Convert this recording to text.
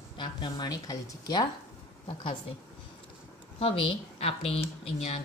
આ પ્રમાણે ખાલી જગ્યા લખાશે. હવે આપણે અહીંયા.